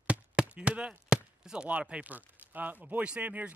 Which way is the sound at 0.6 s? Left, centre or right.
Right.